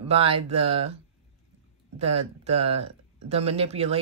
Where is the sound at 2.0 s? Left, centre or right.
Centre.